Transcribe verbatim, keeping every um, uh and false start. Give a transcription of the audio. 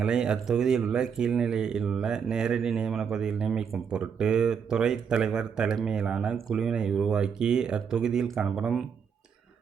அத்தொகுதியில் உள்ள கீழ்நிலையில் உள்ள நேரடி நியமன பதவியில் நியமிக்கும் பொருட்டு துறைத் தலைவர் தலைமையிலான குழுவினை உருவாக்கி அத்தொகுதியில் காணப்படும்.